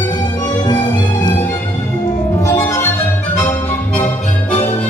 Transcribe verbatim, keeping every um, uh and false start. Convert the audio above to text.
(no speech)